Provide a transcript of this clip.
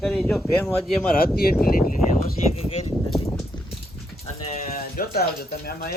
કરી જો ભેહું હજી અમારે હતી એટલી એટલી છે, ઓછી એક કરી જ નથી. અને જોતા આવજો તમે આમાં.